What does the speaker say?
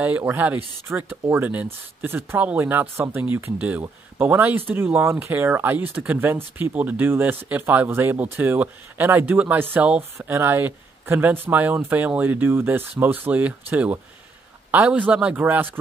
or have a strict ordinance, this is probably not something you can do. But when I used to do lawn care, I used to convince people to do this if I was able to, and I do it myself, and I convinced my own family to do this mostly too. I always let my grass grow.